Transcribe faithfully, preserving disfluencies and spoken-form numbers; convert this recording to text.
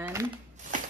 Yan.